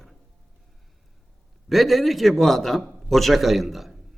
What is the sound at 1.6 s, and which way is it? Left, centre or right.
A man's voice, centre.